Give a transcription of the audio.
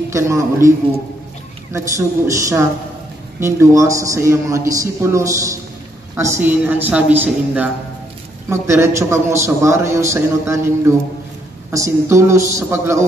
Kan mga Olibo, nagsugo siya nin duwa sa saiyang mga disipulos, asin an sabi sainda, "Magdiretso kamo sa baryo sa enotan nindo, asin tolos sa paglaog